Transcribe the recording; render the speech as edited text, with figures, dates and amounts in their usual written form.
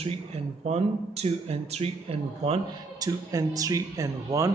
3 and 1, 2 and 3 and 1, 2 and 3 and 1.